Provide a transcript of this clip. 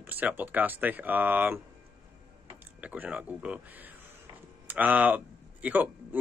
Prostě na podcastech a jakože na Google. A jako